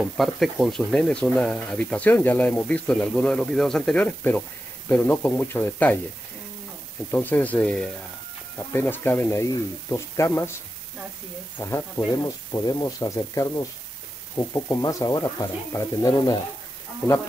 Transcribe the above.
Comparte con sus nenes una habitación, ya la hemos visto en alguno de los videos anteriores, pero no con mucho detalle. Entonces, apenas caben ahí dos camas. Así es. Ajá, podemos acercarnos un poco más ahora para tener una